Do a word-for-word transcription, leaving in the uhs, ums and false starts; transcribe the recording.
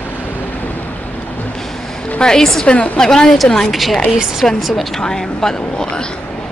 I used to spend, like when I lived in Lancashire, I used to spend so much time by the water.